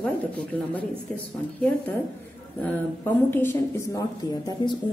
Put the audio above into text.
Why the total number is this one. Here the permutation is not there, that means